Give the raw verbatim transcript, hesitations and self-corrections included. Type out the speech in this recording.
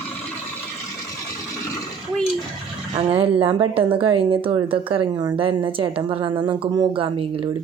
അങ്ങനെ എല്ലാം പെട്ടെന്ന് കഴിഞ്ഞ് തൊഴുതൊക്കെ ഇറങ്ങിയോണ്ട് തന്നെ ചേട്ടൻ പറഞ്ഞു, എന്നാൽ നമുക്ക് മൂകാംബികയിലൂടെ.